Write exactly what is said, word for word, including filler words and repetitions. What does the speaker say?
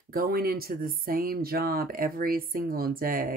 Going into the same job every single day.